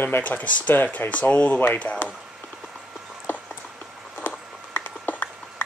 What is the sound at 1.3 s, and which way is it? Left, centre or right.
Speech, left.